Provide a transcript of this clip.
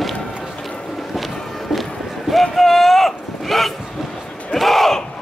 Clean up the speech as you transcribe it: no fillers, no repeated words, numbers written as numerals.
Едно!